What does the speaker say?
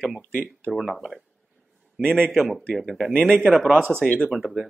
முக்தி திருவண்ணாமலை. நினைக்க முக்தி அப்படின்னு நினைக்கிற ப்ராசஸை எது பண்றது?